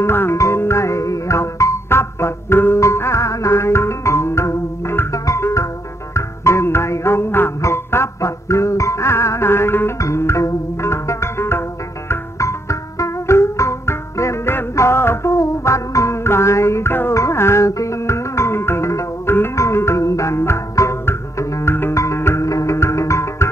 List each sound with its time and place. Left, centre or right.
0.0 s music: left
15.3 s music: left